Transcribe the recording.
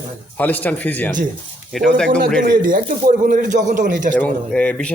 Holstein Friesian. জি। এটাও তো একদম রেডি। রেডি, একদম পরিপূর্ণ রেডি, যখন তখন হিট আসতে এবং পারবে। বিশেষ।